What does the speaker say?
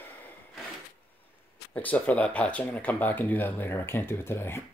Except for that patch. I'm going to come back and do that later. I can't do it today.